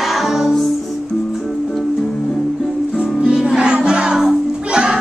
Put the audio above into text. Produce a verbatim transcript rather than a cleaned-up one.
He cried, "Wolf,